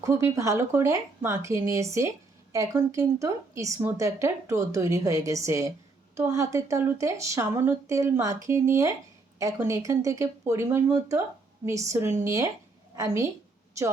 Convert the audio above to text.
খুবই ভালো করে মাখিয়ে নিয়েছি। এখন কিন্তু স্মুথ একটা ডো তৈরি হয়ে গেছে। তো হাতের তালুতে সামান্য তেল মাখিয়ে নিয়ে এখন এখান থেকে পরিমাণ মতো মিশ্রণ নিয়ে আমি।